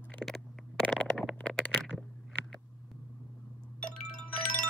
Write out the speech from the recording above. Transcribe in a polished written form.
(no speech)